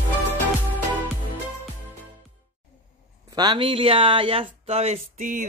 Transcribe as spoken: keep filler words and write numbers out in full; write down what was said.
Familia, ya está vestida.